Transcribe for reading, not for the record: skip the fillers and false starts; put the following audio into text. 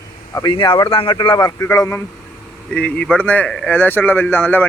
അപ്പോൾ ഇനി അവിടുന്ന് അങ്ങോട്ടുള്ള വർക്കുകളൊന്നും ഇവിടുന്ന് ഏകദേശമുള്ള വലിയ നല്ല.